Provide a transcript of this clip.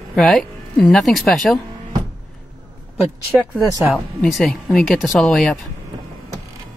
Right? Nothing special. But check this out. Let me see. Let me get this all the way up.